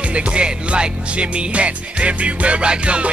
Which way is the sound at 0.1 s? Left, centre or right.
Right.